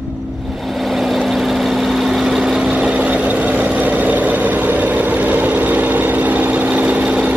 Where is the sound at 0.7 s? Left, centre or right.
Centre.